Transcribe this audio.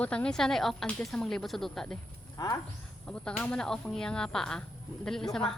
Butang nga sana off antes sa maglibot sa duta de. Ha? Mabutang mo na off ang iya nga paa. Dali na sa.